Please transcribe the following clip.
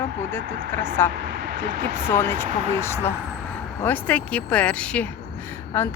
Буде тут краса. Тільки б сонечко вийшло. Ось такі перші.